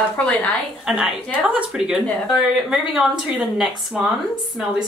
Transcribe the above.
Probably an 8. An 8. Yeah. Oh, that's pretty good. Yeah. So moving on to the next one. Smell this.